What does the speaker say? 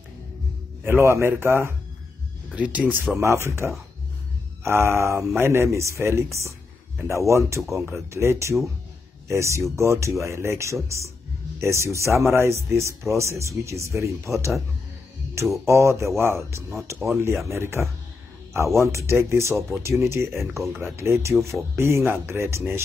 Hello, America. Greetings from Africa. My name is Felix, and I want to congratulate you as you go to your elections, as you summarize this process, which is very important to all the world, not only America. I want to take this opportunity and congratulate you for being a great nation.